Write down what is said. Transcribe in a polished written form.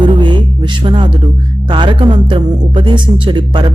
గురువే విశ్వనాథుడు, తారక మంత్రము ఉపదేశించడి.